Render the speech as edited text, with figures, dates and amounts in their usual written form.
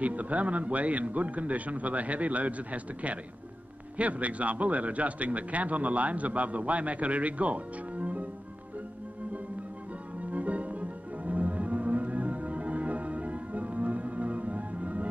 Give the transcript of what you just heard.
Keep the permanent way in good condition for the heavy loads it has to carry. Here, for example, they're adjusting the cant on the lines above the Waimakariri Gorge.